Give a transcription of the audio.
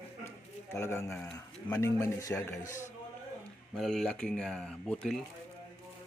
Talagang maning-mani siya, guys. Malalaking butil.